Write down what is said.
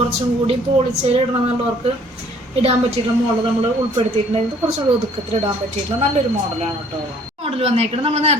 കുറച്ചും കൂടി പോളിച്ചേൽ ഇടണം എന്നുള്ളവർക്ക് ഇടാൻ പറ്റിയിട്ടുള്ള മോഡൽ നമ്മൾ ഉൾപ്പെടുത്തിയിട്ടുണ്ടായിരുന്നു. കുറച്ചും കൂടി ഒതുക്കത്തിൽ ഇടാൻ പറ്റിയിട്ടുള്ള നല്ലൊരു മോഡലാണ് കേട്ടോ. മോഡൽ വന്നേക്കുന്നത് നമ്മൾ നേരത്തെ.